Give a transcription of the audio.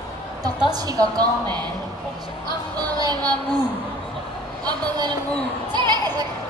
讀多次個歌名。 Umbrella Moon，Umbrella Moon，即係咧其實。